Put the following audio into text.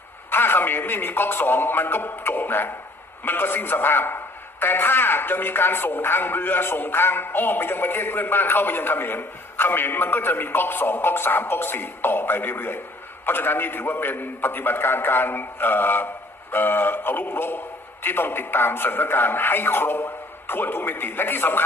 ถ้าเขมรไม่มีก๊อกสองมันก็จบนะ มันก็สิ้นสภาพ แต่ถ้าจะมีการส่งทางเรือส่งทางอ้อมไปยังประเทศเพื่อนบ้านเข้าไปยังเขมร เขมรมันก็จะมีก๊อกสองก๊อกสามก๊อกสี่ต่อไปเรื่อยๆ เพราะฉะนั้นนี่ถือว่าเป็นปฏิบัติการการ เอารุกรบที่ต้องติดตามสถานการณ์ให้ครบถ้วนทุกมิติและที่สำคัญ